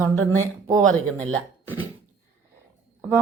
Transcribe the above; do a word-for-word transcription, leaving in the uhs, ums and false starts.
ഇന്ന് പൂ പറിക്കുന്നില്ല. അപ്പോൾ.